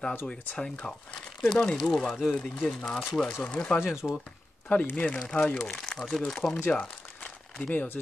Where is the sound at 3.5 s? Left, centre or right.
Left.